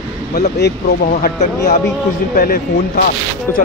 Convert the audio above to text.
मतलब एक प्रॉब्लम हट करनी है। अभी कुछ दिन पहले फ़ोन था तो चलो।